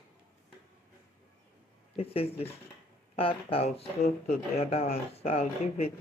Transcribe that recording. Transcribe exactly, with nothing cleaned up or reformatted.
This is the part I'll sew to the other one, so I'll give it.